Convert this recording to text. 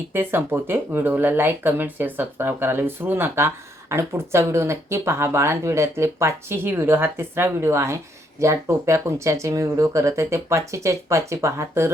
इथे संपवते. व्हिडिओला like, comment, share, subscribe करायला विसरू नका आणि पुढचा व्हिडिओ नक्की पहा. बाळंतविड्यातले पाचही व्हिडिओ, हा तिसरा व्हिडिओ आहे ज्या टोप्या कुंच्याचे मी व्हिडिओ करत आहे, ते पाचीच्या पाची पहा तर.